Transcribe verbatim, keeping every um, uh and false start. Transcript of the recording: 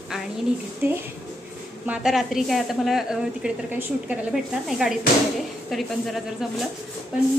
आणि निघते. मग आता रात्री काय, आता मला तिकडे तर काही शूट करायला भेटणार नाही गाडीत वगैरे, तरी पण जरा जर जमलं पण.